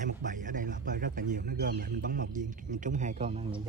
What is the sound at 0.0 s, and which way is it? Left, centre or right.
A man's voice, right.